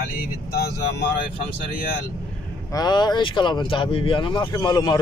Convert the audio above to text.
حليب الطازة مرة 5 ريال. ايش كلام انت حبيبي؟ أنا ما في معلومة.